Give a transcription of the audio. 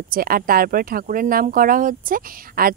আর তারপরে ঠাকুরের নাম করা হচ্ছে। আর